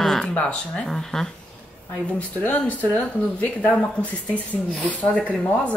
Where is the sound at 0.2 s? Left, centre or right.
Centre.